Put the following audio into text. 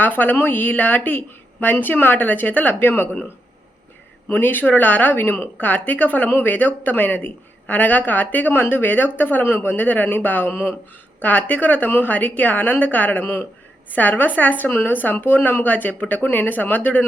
ఆ ఫలము ఈలాటి మంచి మాటల చేత లభ్యమగును. మునీశ్వరులారా వినుము, కార్తీక ఫలము వేదోక్తమైనది. అనగా కార్తీక మందు వేదోక్త ఫలమును పొందెదరని భావము. కార్తీక వ్రతము హరికి ఆనంద కారణము. సర్వశాస్త్రములను సంపూర్ణముగా చెప్పుటకు నేను సమర్థుడు.